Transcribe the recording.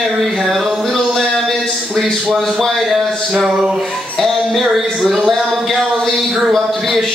Mary had a little lamb, its fleece was white as snow. And Mary's little lamb of Galilee grew up to be a